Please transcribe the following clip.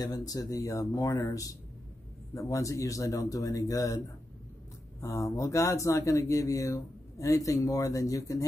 Given to the mourners, the ones that usually don't do any good. Well, God's not going to give you anything more than you can